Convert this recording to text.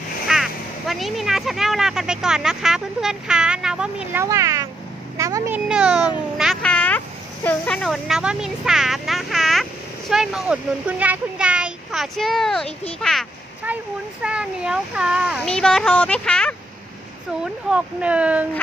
ค่ะ วันนี้มีนาชาแนลลากันไปก่อนนะคะ เพื่อนๆคะนวมินทร์ระหว่างนวมินทร์1นะคะ ถึงถนนนวมินทร์3นะคะ ช่วยมาอุดหนุนคุณยายคุณยายขอชื่ออีกทีค่ะ ใช่วุ้นแซ่เหนียวค่ะ มีเบอร์โทรไหมคะ 061